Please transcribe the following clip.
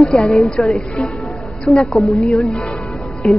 Adentro de sí. Es una comunión.